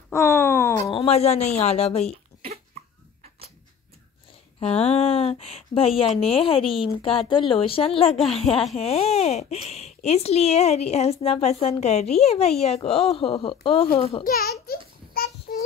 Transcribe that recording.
ओ मज़ा नहीं आ रहा भाई। हाँ भैया ने हरीम का तो लोशन लगाया है, इसलिए हसना पसंद कर रही है भैया को। ओहो हो ओहो हो।